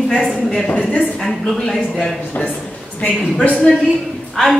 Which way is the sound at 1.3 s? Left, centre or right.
Centre.